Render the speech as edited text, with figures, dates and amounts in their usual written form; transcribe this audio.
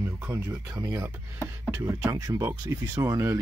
Conduit coming up to a junction box. If you saw an earlier